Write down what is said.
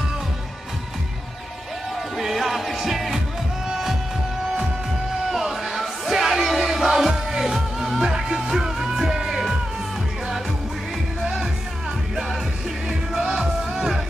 We are the heroes. Standing in my way, back through the day. We are the winners, we are the heroes.